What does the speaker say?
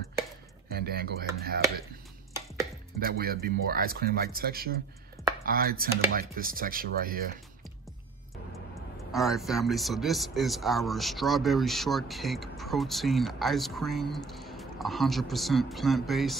And then go ahead and have it. That way it'll be more ice cream-like texture. I tend to like this texture right here. All right, family, so this is our strawberry shortcake protein ice cream, 100% plant-based.